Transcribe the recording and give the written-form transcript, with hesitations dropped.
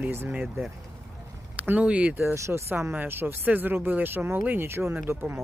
Йде. Ну і що саме, що все зробили, що могли, нічого не допомогло.